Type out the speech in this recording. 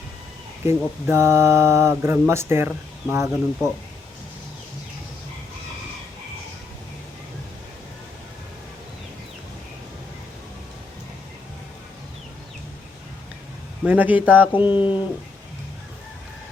King of the Grandmaster, mga ganun po. May nakita akong